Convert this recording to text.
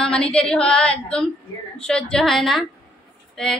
মানে দেরি হওয়া একদম সহ্য হয় না। তো।